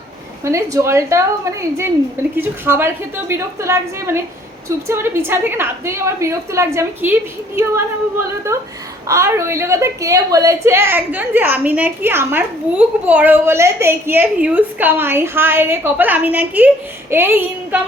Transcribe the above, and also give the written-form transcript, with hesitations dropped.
মানে জলটাও মানে যে মানে কিছু খাবার খেতেও বিরক্ত লাগছে, মানে চুপচাপ মানে বিছানা থেকে নামতেই আমার বিরক্ত লাগছে। আমি কি ভিডিও বানাবো বলো তো? আর রইল কথা, কে বলেছে একজন যে আমি নাকি আমার বুক বড় বলে দেখিয়ে ভিউজ কামাই। হায় রে কপাল, আমি নাকি এই ইনকাম।